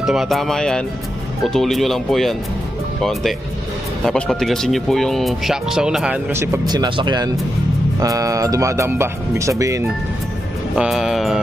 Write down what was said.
Tumatama yan, putulin nyo lang po yan konti. Tapos patigasin nyo po yung shock sa unahan kasi pag sinasakyan, dumadamba. Ibig sabihin,